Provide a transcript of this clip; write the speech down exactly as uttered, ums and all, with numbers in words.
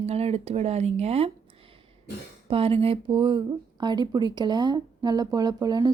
எடுத்து விடாதீங்க. பாருங்கள், இப்போது அடி பிடிக்கலை, நல்லா பொல பொலன்னு.